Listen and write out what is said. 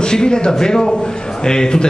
Possibile davvero tutte.